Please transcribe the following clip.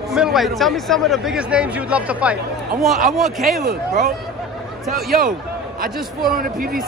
Middleweight, tell me some of the biggest names you would love to fight. I want Caleb, bro. Yo, I just fought on the PBC.